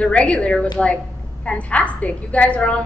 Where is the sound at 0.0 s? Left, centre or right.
Centre.